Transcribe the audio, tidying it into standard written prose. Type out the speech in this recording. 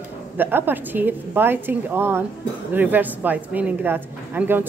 The upper teeth biting on the reverse bite, meaning that I'm going to